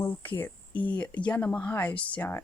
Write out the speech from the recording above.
І я намагаюся.